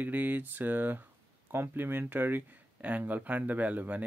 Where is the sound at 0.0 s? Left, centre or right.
Right.